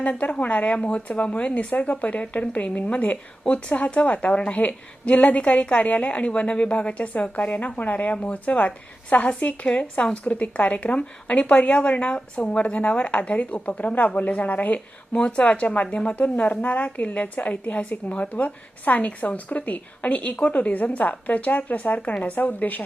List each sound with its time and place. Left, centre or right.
0.0 s a woman's voice: left